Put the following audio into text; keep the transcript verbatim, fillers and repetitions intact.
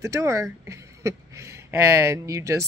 The door. And you just